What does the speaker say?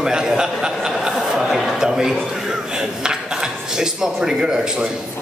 At you. Fucking dummy. They smell pretty good, actually.